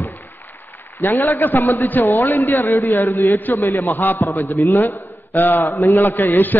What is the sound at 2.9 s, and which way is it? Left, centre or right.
Speech, left.